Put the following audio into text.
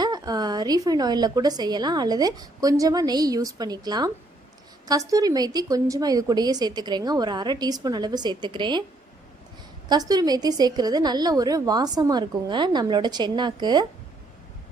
Refined ஆயிலில் கூட செய்யலாம், அல்லது கொஞ்சமாக நெய் யூஸ் பண்ணிக்கலாம். கஸ்தூரி மேத்தி கொஞ்சமாக இது கூடயே சேர்த்துக்கிறேங்க. ஒரு அரை டீஸ்பூன் அளவு சேர்த்துக்கிறேன். கஸ்தூரி மேத்தி சேர்க்குறது நல்ல ஒரு வாசமாக இருக்குங்க நம்மளோட சென்னாக்கு.